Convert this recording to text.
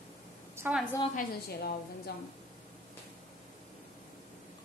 抄完之后开始写了，5分钟。